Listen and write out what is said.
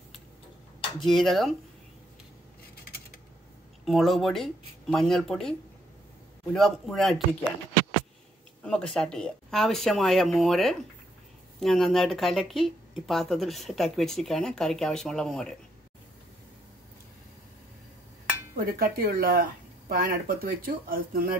ജീരകം, മുളക് പൊടി, മഞ്ഞൾപ്പൊടി, ഉലുവ മുഴുവൻ ഇട്ടിരിക്കുകയാണ്. നമുക്ക് സ്റ്റാർട്ട് ചെയ്യാം. ആവശ്യമായ മോര് ഞാൻ നന്നായിട്ട് കലക്കി ഈ പാത്രത്തിൽ സെറ്റാക്കി വെച്ചിരിക്കുകയാണ്. കറിക്ക് ആവശ്യമുള്ള മോര്. ഒരു കട്ടിയുള്ള പാൻ അടുപ്പത്ത് വെച്ചു. അത് നന്നായിട്ട്